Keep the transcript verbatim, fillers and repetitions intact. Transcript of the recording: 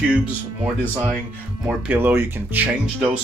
Cubes, more design, more pillow. You can change those.